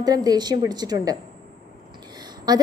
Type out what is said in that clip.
ദേഷ്യം പിടിച്ചിട്ടുണ്ട്. അത്.